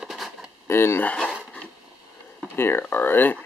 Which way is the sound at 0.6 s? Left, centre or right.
Left.